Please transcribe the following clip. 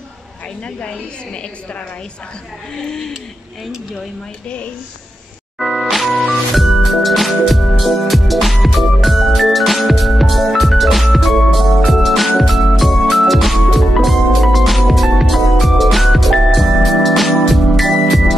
Kain na guys, may extra rice. Enjoy my day.